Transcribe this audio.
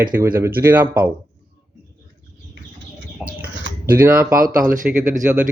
থেকে হয়ে যাবে। যদি না পাও তাহলে সেই ক্ষেত্রে যে অধ্যায়টি।